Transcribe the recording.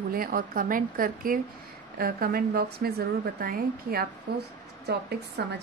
भूलें और कमेंट करके कमेंट बॉक्स में ज़रूर बताएं कि आपको टॉपिक समझ।